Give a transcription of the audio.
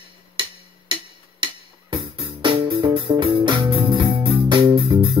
(no speech)